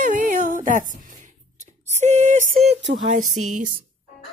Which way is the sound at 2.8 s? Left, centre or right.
Right.